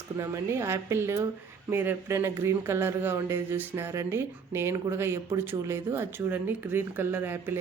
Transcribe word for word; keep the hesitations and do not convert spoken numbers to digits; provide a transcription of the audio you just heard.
తీసుకున్నామండి. యాపిల్ మీరు ఎప్పుడైనా గ్రీన్ కలర్గా ఉండేది చూసినారండి? నేను కూడా ఎప్పుడు చూడలేదు. అది చూడండి, గ్రీన్ కలర్ యాపిల్.